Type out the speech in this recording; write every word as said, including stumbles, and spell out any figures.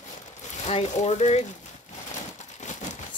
I ordered.